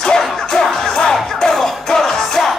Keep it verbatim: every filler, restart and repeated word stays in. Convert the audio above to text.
Never gonna stop.